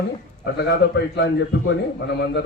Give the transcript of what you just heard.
అట్లా కాదప్ప ఇట్లా అని చెప్పుకొని మనమందరం.